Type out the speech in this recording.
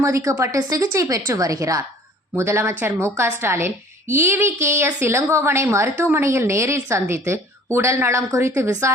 அனுமதிக்கப்பட்டு சிகிச்சை பெற்று வருகிறார். முதலமைச்சர் மு.க. ஸ்டாலின் EVKS இளங்கோவனை மருத்துவமனையில் நேரில் சந்தித்து உடல் நலம் குறித்து